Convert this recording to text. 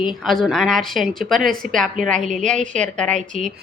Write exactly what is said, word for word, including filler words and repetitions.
अजून अनारशांची पण रेसिपी आपली राहिलेली आहे शेअर करायची.